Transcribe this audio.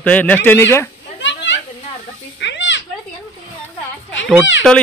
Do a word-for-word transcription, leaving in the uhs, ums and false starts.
Next ಏನೀಗ total.